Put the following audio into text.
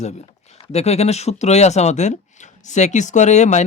যাবে। দেখো, এখানে সূত্রই আছে আমাদের, sec square A.